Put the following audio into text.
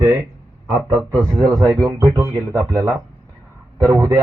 आता तहसीलदार साहेब येऊन भेटून गेलेत आपल्याला. तर उद्या.